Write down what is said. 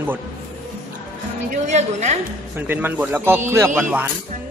บด มันเป็นมันบดแล้วก็เคลือบหวานๆ